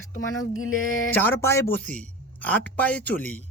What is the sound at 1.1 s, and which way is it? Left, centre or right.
Speech, centre.